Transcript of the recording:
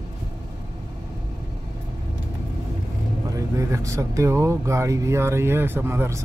और इधर देख सकते हो गाड़ी भी आ रही है, सब मदरसा।